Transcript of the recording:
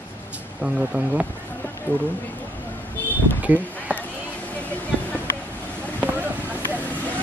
Tangga-tangga turun. Oke.